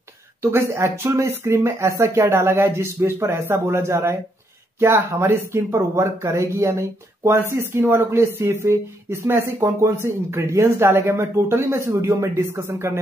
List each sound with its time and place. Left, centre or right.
0.4 s speech: right